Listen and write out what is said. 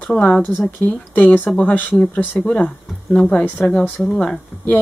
Lados aqui tem essa borrachinha pra segurar, não vai estragar o celular. E